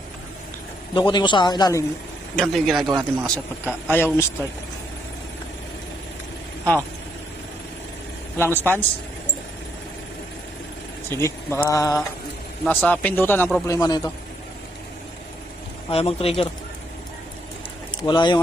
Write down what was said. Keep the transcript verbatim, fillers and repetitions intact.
Dukutin ko sa ilalim. Ganito yung ginagawa natin mga sir pagka ayaw start. Ah. Walang response? Sige, baka nasa pindutan ang problema nito. Ayaw mag-trigger. Wala yung